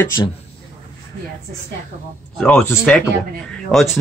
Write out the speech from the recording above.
Kitchen. Yeah, it's a stackable. Oh, it's a stackable. Cabinet. Oh, it's